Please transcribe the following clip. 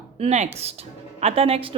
Next, आता next.